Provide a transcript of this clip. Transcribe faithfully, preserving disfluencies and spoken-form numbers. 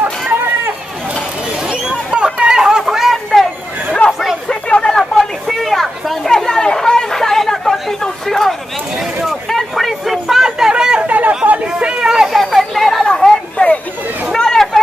Ustedes, ustedes ofenden los principios de la policía, que es la defensa de la Constitución. El principal deber de la policía es defender a la gente, no defender.